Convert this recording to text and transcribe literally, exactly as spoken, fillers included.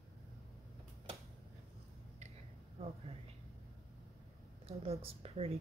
Okay, that looks pretty.